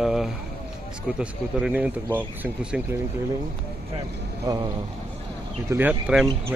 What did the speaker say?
Skuter-skuter ini untuk bawa pusing-pusing keliling-keliling. Itu lihat tram.